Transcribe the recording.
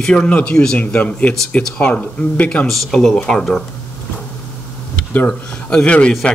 If you're not using them, it's hard, becomes a little harder. They're very effective.